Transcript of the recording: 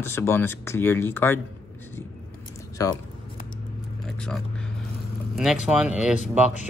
Sabonis clearly card. So next one is box.